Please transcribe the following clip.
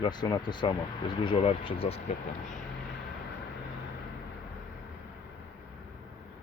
Strona to samo, jest dużo larw przed zasklepem.